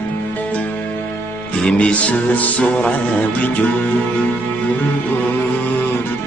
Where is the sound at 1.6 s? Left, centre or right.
Left.